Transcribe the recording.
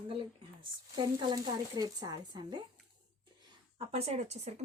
Pen Kalamkari crepe saris అండి. Upper side వచ్చేసరికి.